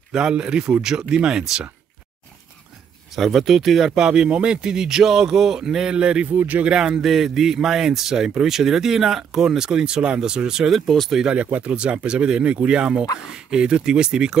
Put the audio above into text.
Dal rifugio di Maenza. Salve a tutti dal Papi, momenti di gioco nel rifugio grande di Maenza in provincia di Latina con Scodinzolando, associazione del posto, Italia a quattro zampe. Sapete che noi curiamo tutti questi piccoli.